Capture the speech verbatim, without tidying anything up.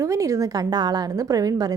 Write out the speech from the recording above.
മുഴുവൻ ഇരുന്ന് കണ്ട ആളാണെന്ന് പ്രവീൺ പറയുന്നു.